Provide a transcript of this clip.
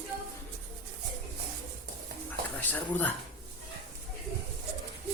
Arkadaşlar burada.